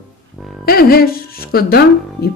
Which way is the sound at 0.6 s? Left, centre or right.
Left.